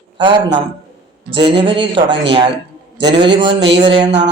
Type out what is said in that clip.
കാരണം ജനുവരിയിൽ തുടങ്ങിയാൽ ജനുവരി മുതൽ മെയ് വരെ എന്നാണ്.